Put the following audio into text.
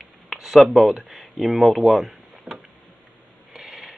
Sub mode in mode 1.